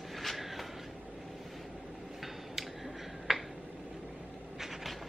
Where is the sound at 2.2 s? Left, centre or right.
Centre.